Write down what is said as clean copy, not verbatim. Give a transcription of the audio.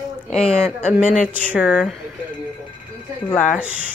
And a miniature lash.